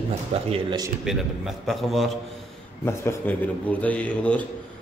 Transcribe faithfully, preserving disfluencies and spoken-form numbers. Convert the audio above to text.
Mətbəxi yerləşir. Belə bir mətbəxi var. Mətbəx mebeli burada yığılır.